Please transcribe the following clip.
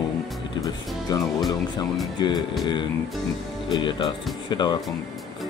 এটি বেশ জনবহুল এবং শ্যামলীর যে এরিয়াটা আছে সেটাও এখন।